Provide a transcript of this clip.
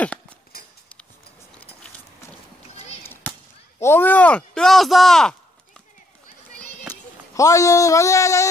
Olmuyor. Biraz daha. Haydi hadi hadi.